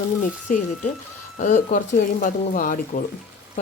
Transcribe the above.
ഒന്ന് മിക്സ് ചെയ്തിട്ട് അത് കുറച്ച് കഴിയുമ്പോൾ അതങ്ങ് വാടിക്കോളും.